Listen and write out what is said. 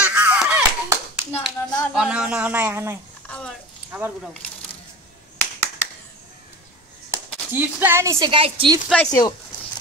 না না না। না না না না। আবার আবার ঘুরাও। চিপস পাই নিছে গাইস, চিপস পাইছে ও।